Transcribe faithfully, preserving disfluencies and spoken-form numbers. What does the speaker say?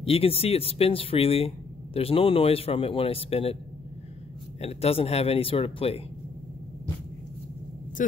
You can see it spins freely. There's no noise from it when I spin it, and it doesn't have any sort of play. It's a